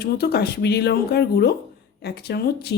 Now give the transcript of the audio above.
মতো কাশ্মীরি লঙ্কার গুঁড়ো, 1 চামচ।